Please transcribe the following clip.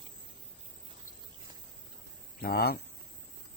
น้อง